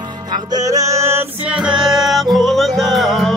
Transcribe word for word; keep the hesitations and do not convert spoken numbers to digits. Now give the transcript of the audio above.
Тағдырым сенің қолыңда.